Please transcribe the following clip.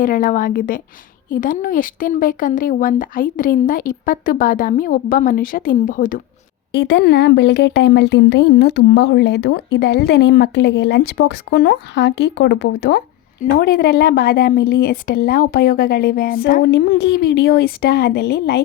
ಹೇರಳವಾಗಿದೆ. ಇದನ್ನು ಎಷ್ಟು ತಿನ್ನಬೇಕಂದ್ರೆ ಒಂದು 5ರಿಂದ 20 ಬಾದಾಮಿ ಒಬ್ಬ ಮನುಷ್ಯ ತಿನ್ನಬಹುದು. ಇದನ್ನು ಬೆಳಗ್ಗೆ ಟೈಮಲ್ಲಿ ತಿಂದರೆ ಇನ್ನೂ ತುಂಬ ಒಳ್ಳೆಯದು. ಇದಲ್ಲದೆ ಮಕ್ಕಳಿಗೆ ಲಂಚ್ ಬಾಕ್ಸ್ಗೂ ಹಾಕಿ ಕೊಡ್ಬೋದು. ನೋಡಿದ್ರೆಲ್ಲ ಬಾದಾಮಿಲಿ ಎಷ್ಟೆಲ್ಲ ಉಪಯೋಗಗಳಿವೆ ಅಂತ. ನಿಮ್ಗೆ ಈ ವಿಡಿಯೋ ಇಷ್ಟ ಆದಲ್ಲಿ ಲೈಕ್.